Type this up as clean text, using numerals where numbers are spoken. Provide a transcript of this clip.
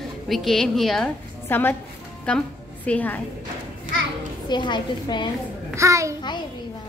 We came here. Samat, come say hi. Hi. Say hi to friends. Hi. Hi everyone.